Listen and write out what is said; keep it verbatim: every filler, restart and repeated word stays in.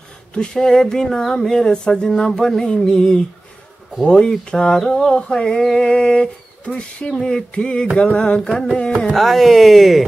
तुझे बिना मेरे सजना बनेनी कोई तारो है, तुझी मीठी गला कने। आए।